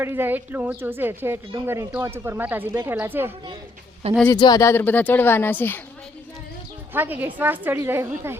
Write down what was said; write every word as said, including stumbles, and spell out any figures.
ચડી જાય એટલું ઊંચું છે. ઠેઠ ડુંગરની ટોચ ઉપર માતાજી બેઠેલા છે અને હજી જો આ દાદર બધા ચડવાના છે. થાકી ગઈ, શ્વાસ ચડી જાય એવું થાય.